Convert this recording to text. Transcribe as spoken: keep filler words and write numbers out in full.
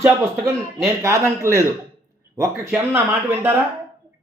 పుస్తకం నేను కాదంటలేదు. ఒక్క క్షణం నా మాట వింటారా?